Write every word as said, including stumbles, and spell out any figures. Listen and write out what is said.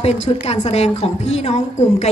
เป็นชุดการแสดงของพี่น้องกลุ่มก